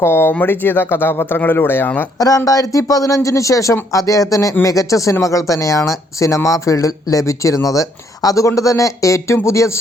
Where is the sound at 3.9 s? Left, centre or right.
Left.